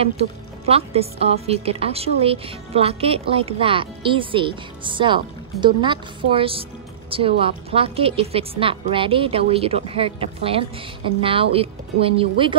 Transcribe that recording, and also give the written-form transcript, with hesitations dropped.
To pluck this off, you could actually pluck it like that, easy. So do not force to pluck it if it's not ready, that way you don't hurt the plant. And now when you wiggle